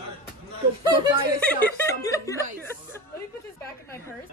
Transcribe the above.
Go buy yourself something nice. Let me put this back in my purse.